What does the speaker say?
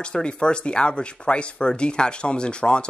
March 31st, the average price for detached homes in Toronto